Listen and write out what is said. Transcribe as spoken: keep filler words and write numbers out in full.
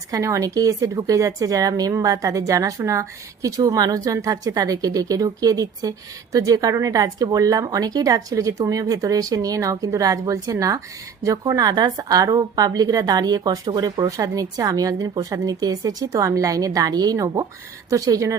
মাঝখানে অনেকেই এসে ঢুকে যাচ্ছে, যারা মেম্বার তাদের জানাশোনা কিছু মানুষজন থাকছে, তাদেরকে ডেকে ঢুকিয়ে দিচ্ছে। তো যে কারণে রাজকে বললাম, অনেকেই ডাকছিল যে তুমিও ভেতরে এসে নিয়ে নাও, কিন্তু রাজ বলছে না, যখন আদার্স আরও পাবলিকরা দাঁড়িয়ে কষ্ট করে প্রসাদ নিচ্ছে, আমিও একদিন প্রসাদ নিতে এসেছি, তো আমি লাইনে দাঁড়িয়েই নেবো। তো সেই জন্য।